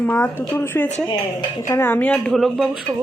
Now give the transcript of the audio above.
মা তুতুল শুয়েছে, এখানে আমি আর ঢোলকবাবু শোবো।